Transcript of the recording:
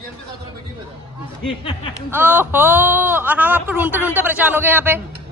ओहो, और हम आपको ढूंढते ढूंढते परेशान हो गए यहाँ पे।